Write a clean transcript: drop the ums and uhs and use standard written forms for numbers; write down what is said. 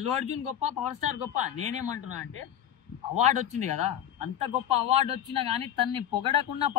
అల్లు అర్జున్ గొప్ప, power star గొప్ప. నేనేమంటున్నా అంటే అవార్డు వచ్చింది కదా, అంత గొప్ప అవార్డు వచ్చినా కానీ తన్ని పొగడకుండా.